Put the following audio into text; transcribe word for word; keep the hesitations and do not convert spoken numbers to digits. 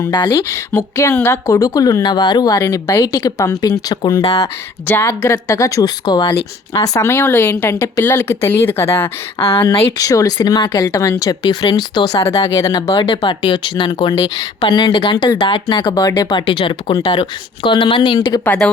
ఉండాలి. ముఖ్యంగా కొడుకులు ఉన్నవారు వారిని బయటికి పంపించకుండా జాగ్రత్తగా చూసుకోవాలి. ఆ సమయంలో ఏంటంటే పిల్లలకి తెలియదు కదా, నైట్ షోలు సినిమాకి వెళ్ళటం అని చెప్పి ఫ్రెండ్స్తో సరదాగా ఏదైనా బర్త్డే పార్టీ వచ్చిందనుకోండి, పన్నెండు గంటలు దాటినాక బర్త్డే పార్టీ జరుపుకుంటారు. కొంతమంది ఇంటికి పద.